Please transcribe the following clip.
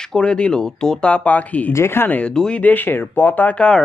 করে দিল তোতা পাখি, যেখানে দুই দেশের পতাকার।